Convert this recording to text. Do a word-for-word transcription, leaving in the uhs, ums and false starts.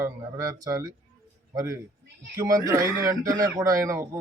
నెరవేర్చాలి. మరి ముఖ్యమంత్రి అయిన వెంటనే కూడా ఆయన ఒక.